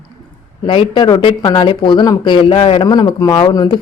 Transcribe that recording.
லைட்டாக ரொட்டேட் பண்ணாலே போதும், நமக்கு எல்லா இடமும் நமக்கு மாவு வந்து.